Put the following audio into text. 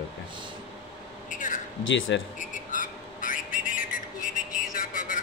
ठीक है ना? जी सर। क्योंकि आप आईपी रिलेटेड कोई भी चीज आप अगर।